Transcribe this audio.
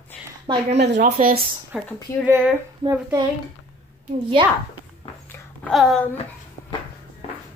My grandmother's office, her computer, and everything. Yeah.